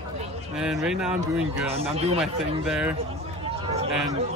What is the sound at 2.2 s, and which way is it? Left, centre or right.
Speech, centre.